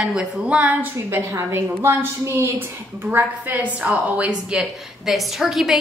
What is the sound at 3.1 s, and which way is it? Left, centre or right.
A woman's voice, right.